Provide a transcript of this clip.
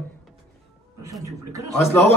بس نشوف لك. أصل هو.